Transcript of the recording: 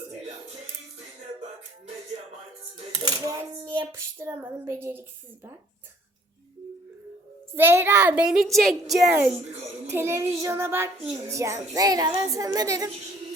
Ben yapıştıramadım. Beceriksiz ben. Zehra, beni çekeceksin. Televizyona bakmayacağım. Zehra, ben sana ne dedim?